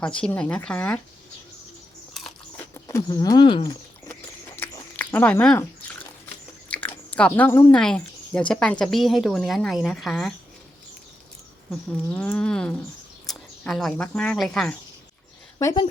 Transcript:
ขอชิมหน่อยนะคะ อร่อยมาก กรอบนอกนุ่มใน เดี๋ยวเจ๊ปันจะบี้ให้ดูเนื้อในนะคะ อร่อยมากๆเลยค่ะ ไว้เ